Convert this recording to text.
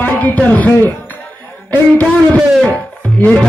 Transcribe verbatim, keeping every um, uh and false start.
की तरफ से इक्यावन रुपये ये।